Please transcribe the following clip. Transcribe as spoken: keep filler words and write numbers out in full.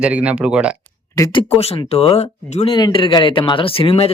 జరిగినప్పుడు కూడా. హృతిక్ రోషన్ తో జూనియర్ ఎన్టీఆర్ గారు అయితే మాత్రం సినిమా అయితే.